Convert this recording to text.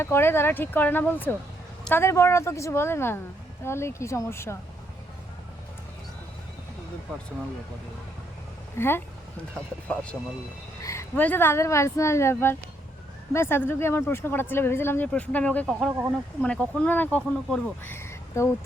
করে তারা ঠিক করে না বলছো? তাদের বড়রা তো কিছু বলে না, তাহলে কি সমস্যা? তাদের পার্সোনাল ব্যাপার। হ্যাঁ, তাদের পার্সোনাল। বলছে তাদের পার্সোনাল ব্যাপার। ব্যাস, এতটুকুই আমার প্রশ্ন করার ছিল। ভেবেছিলাম যে প্রশ্নটা আমি ওকে কখনো কখনো, মানে কখনো না কখনো করবো, তো।